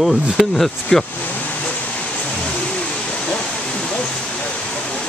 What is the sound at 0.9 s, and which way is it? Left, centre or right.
Speech, centre.